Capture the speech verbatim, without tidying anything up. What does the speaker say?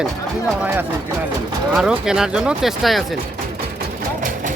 আরও কেনার জন্য চেষ্টায় আছেন।